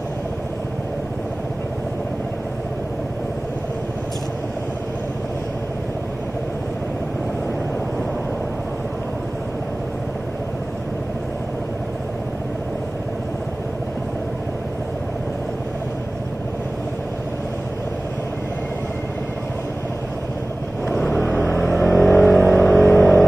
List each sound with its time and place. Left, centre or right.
21.4 s vehicle: left
21.7 s vehicle: centre